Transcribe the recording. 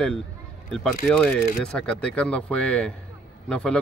El partido de Zacatecas no fue lo